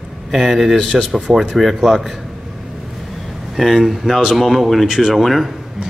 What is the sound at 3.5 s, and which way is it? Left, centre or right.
Speech, centre.